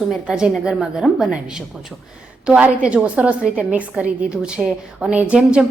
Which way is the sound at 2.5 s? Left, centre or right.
Centre.